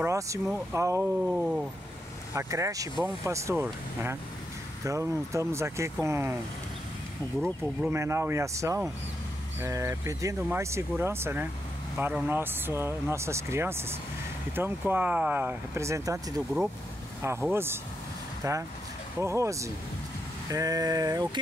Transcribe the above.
Próximo à creche Bom Pastor, né? Então estamos aqui com o grupo Blumenau em Ação, pedindo mais segurança, né, para nossas crianças. E estamos com a representante do grupo, a Rose, tá? Ô Rose, o que